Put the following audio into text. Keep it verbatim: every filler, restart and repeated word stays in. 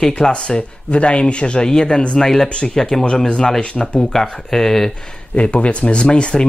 Klasy. Wydaje mi się, że jeden z najlepszych, jakie możemy znaleźć na półkach, yy, yy, powiedzmy z mainstream.